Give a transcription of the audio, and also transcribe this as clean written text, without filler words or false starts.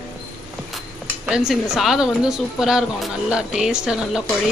Friends, இந்த சாதம் வந்து சூப்பராக இருக்கும், நல்லா டேஸ்ட்டாக நல்லா குழைய.